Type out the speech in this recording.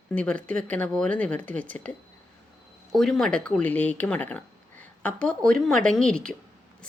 നിവർത്തി വെക്കണ പോലെ നിവർത്തി വെച്ചിട്ട് ഒരു മടക്ക് ഉള്ളിലേക്ക് മടക്കണം. അപ്പോൾ ഒരു മടങ്ങിയിരിക്കും.